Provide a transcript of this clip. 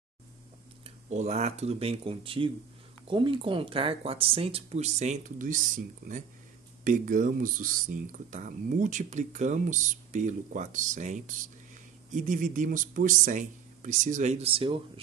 Olá, tudo bem contigo? Como encontrar 400% dos 5, né? Pegamos os 5, tá? Multiplicamos pelo 400 e dividimos por 100. Preciso aí do seu